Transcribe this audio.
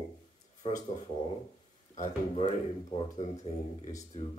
First of all, I think very important thing is to